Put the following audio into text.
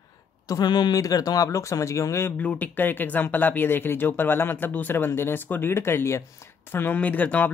तो फ्रेंड मैं उम्मीद करता हूँ आप लोग समझ गए होंगे। ब्लू टिक का एक एग्जांपल आप ये देख लीजिए ऊपर वाला, मतलब दूसरे बंदे ने इसको रीड कर लिया। तो फ्रेंड मैं उम्मीद करता हूँ आप।